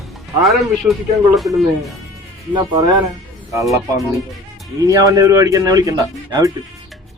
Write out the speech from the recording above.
ആരും വിശ്വസിക്കാൻ കൊള്ളത്തില്ലെന്നേ, എന്നാ പറയാനാ. കള്ളപ്പന്നി. നീ ഇനി അവന്റെ പരിപാടിക്ക് എന്നെ വിളിക്കണ്ട, ഞാൻ വിട്ടു.